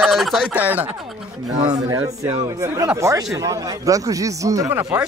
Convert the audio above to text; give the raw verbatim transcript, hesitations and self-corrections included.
É só interna. Nossa, Léo do céu. Você ficou na Porsche? Branco Gizinho. Você ficou na Porsche?